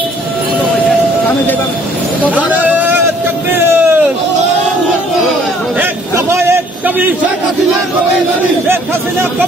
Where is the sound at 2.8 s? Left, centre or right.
Right.